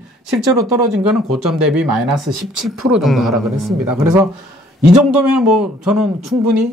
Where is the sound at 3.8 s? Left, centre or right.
Right.